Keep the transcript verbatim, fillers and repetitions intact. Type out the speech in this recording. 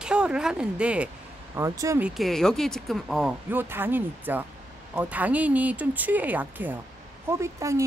케어를 하는데 어, 좀 이렇게 여기 지금 어, 요 당인 있죠. 어, 당인이 좀 추위에 약해요. 호빗 당인.